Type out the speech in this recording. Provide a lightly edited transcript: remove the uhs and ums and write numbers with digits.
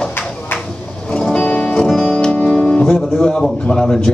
We have a new album coming out in